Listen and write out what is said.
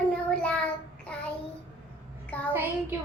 9 lakh. Thank you.